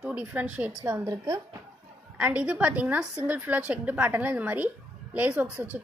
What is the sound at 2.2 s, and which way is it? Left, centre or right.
A woman's voice, right.